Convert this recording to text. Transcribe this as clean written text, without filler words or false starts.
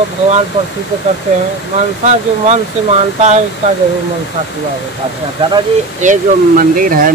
भगवान प्रसिद्ध करते हैं। मनसा जो मन से मानता है उसका जरूर मनसा पूरा होता है। अच्छा दादाजी, ये जो मंदिर है।